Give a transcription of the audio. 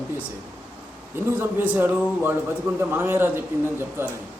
చంపేశాడు. ఎందుకు చంపేశాడు? వాళ్ళు బతికుంటే మనమేరా చెప్పిందని చెప్తారని.